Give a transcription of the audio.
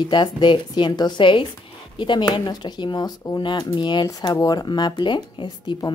De 106. Y también nos trajimos una miel sabor maple, es tipo